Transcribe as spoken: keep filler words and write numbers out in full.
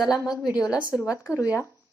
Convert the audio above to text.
चला मग व्हिडिओला सुरुवात करूया.